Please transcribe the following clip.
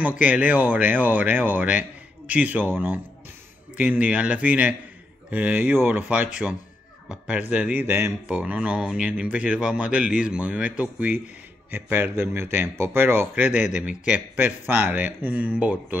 Che le ore e ore e ore ci sono, quindi alla fine io lo faccio a perdere di tempo, non ho niente, invece di fare modellismo mi metto qui e perdo il mio tempo. Però credetemi che per fare un botto.